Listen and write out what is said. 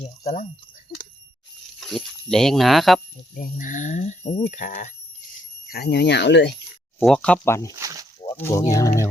เดี๋ยวกำลัง เห็ดแดงหนาครับ เห็ดแดงนะอู้ขา ขาเหนียวๆเลย ปวกครับบัดนี้ ปวก ปวกอีหยังล่ะแม่